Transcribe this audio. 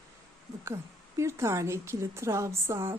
Bakın bir tane ikili trabzan.